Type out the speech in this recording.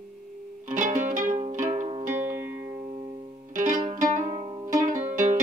(no speech)